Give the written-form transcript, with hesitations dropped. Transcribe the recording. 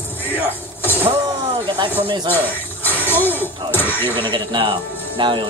Oh, get back from me, sir. Oh, you're gonna get it now. Now you'll